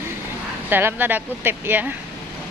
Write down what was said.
Dalam tanda kutip ya.